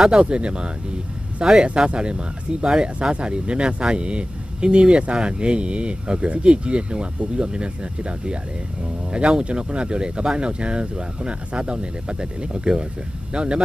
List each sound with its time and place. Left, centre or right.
0.2 s speech: right